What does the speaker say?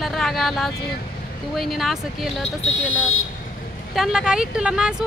राग आला अजून, ती वहिनीनं असं केलं तसं केलं, त्यांना काय एकटीला नाही.